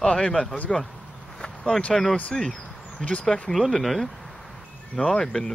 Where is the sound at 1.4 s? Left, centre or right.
Centre.